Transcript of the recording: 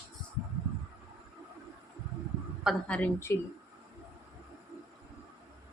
16 ఇంచీలు.